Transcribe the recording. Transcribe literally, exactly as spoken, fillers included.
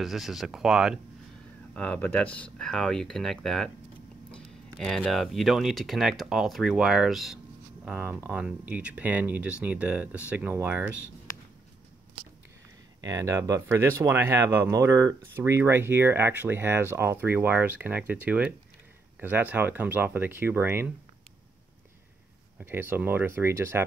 This is a quad, uh, but that's how you connect that. And uh, you don't need to connect all three wires um, on each pin. You just need the, the signal wires. And uh, but for this one, I have a motor three right here actually has all three wires connected to it, because that's how it comes off of the Q-Brain. Okay, so motor three just happens.